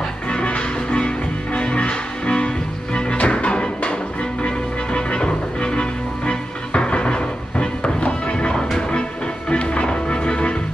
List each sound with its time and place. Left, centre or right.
0.3 s music: left
4.9 s music: left